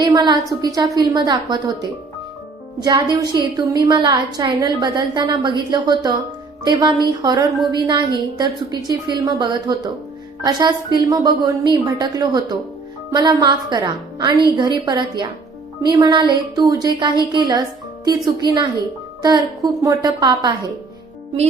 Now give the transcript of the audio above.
ते मला चुकीच्या फिल्म दाखवत होते. ज्या दिवशी तुम्ही मला चॅनल बदलताना बघितलं होतं, तेव्हा मी हॉरर मूवी नाही तर चुकीची फिल्म बघत होतो. अशाच फिल्म बघून मी भटकलो होतो. मला माफ करा आणि घरी परत या. मी म्हणाले, तू जे काही केलंस ती चुकी नाही तर खूप मोठं पाप आहे. मी.